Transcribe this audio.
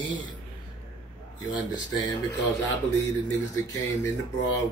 In. You understand? Because I believe the niggas that came in the Broadway.